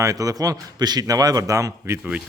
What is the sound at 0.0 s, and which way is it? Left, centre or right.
A man's voice, right.